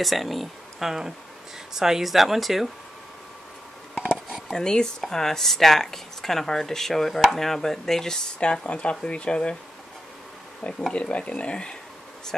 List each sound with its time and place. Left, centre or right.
0.0 s speech: centre
4.5 s speech: centre
10.9 s speech: left